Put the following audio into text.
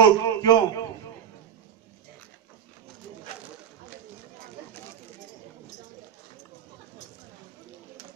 क्यों?